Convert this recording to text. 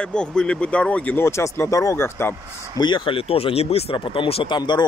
Бог, были бы дороги, но вот сейчас на дорогах там мы ехали тоже не быстро, потому что там дорога.